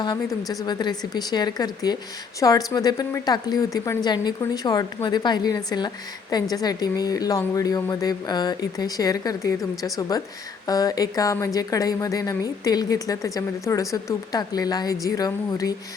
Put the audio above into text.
पहा, मी तुमच्यासोबत recipe share करते आहे. शॉर्ट्समध्ये पण मी टाकली होती, पण ज्यांनी कोणी शॉर्टमध्ये पाहिली नसेल ना, त्यांच्यासाठी मी लाँग व्हिडिओमध्ये इथे शेअर करते आहे तुमच्यासोबत. एका म्हणजे कढईमध्ये ना मी तेल घेतलं, त्याच्यामध्ये थोडंसं तूप टाकलेलं आहे, जिरं, मोहरी.